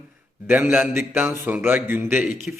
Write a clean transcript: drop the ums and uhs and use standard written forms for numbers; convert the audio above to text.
Demlendikten sonra günde 2